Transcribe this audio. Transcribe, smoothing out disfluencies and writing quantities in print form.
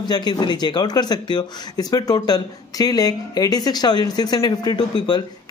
जाके easily checkout कर सकते हो। इस पर टोटल 3,86,652 पीपल।